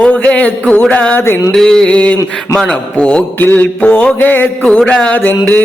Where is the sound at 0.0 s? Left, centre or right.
Centre.